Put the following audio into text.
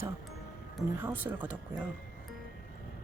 오늘 하우스를 걷었고요.